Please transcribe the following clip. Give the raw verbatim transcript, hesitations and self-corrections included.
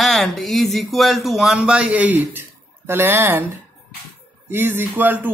And is equal to one by eight তাহলে and is equal to.